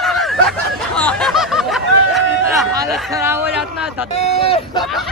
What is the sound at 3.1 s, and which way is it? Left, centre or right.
Speech, centre.